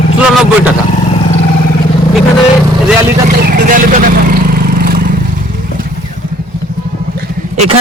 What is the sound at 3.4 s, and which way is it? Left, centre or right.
Vehicle, right.